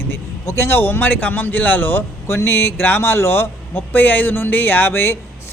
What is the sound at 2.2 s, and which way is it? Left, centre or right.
Speech, left.